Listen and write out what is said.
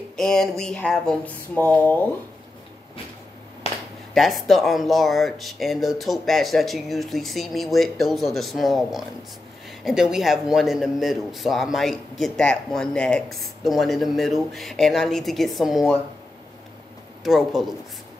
And we have them small. That's the large, and the tote bags that you usually see me with, those are the small ones. And then we have one in the middle. So I might get that one next, the one in the middle. And I need to get some more throw pillows.